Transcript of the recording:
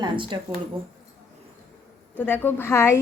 লাঞ্চটা করব। তো দেখো ভাই।